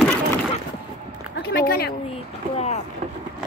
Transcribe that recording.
I'll get my gun out. Holy crap.